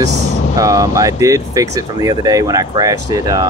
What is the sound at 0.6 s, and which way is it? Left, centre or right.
Speech, centre.